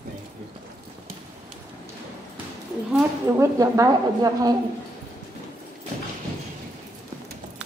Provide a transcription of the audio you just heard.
Thank you. We help you with your back and your hand.